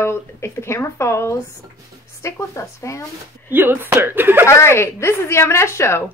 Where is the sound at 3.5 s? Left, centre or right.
Right.